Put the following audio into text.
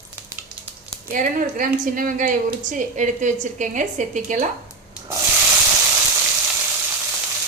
200 gram சின்ன வெங்காயம் உரித்து எடுத்து வச்சுருக்கேங்க, செத்திக்கலாம்.